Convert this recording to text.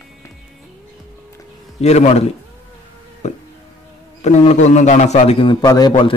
ഈ ഒരു മോഡൽ ഇപ്പം നിങ്ങൾക്കൊന്നും കാണാൻ സാധിക്കുന്നു. ഇപ്പോൾ അതേപോലെ.